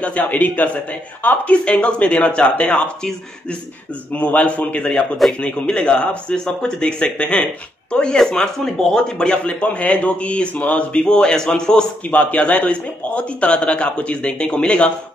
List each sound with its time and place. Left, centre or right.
0.0 s a man's voice: left
4.1 s a man's voice: left
12.1 s a man's voice: left